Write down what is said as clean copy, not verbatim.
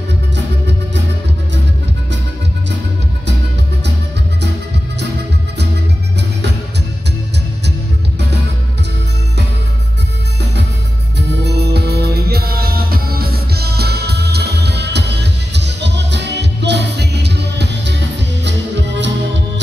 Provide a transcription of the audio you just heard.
Voy a buscar otro rinconcito en el cielo.